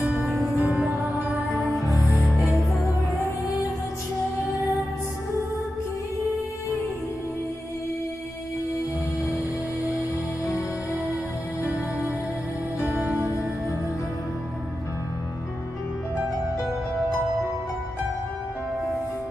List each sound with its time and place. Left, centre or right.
0.2 s music: centre
1.7 s music: left
2.0 s music: centre
3.2 s music: left
4.5 s music: centre
9.8 s music: left
13.2 s music: right